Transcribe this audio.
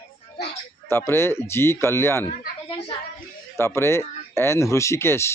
ତାପରେ ଜି କଲ୍ୟାଣ, ତାପରେ ଏନ୍ ହୃଷିକେଶ।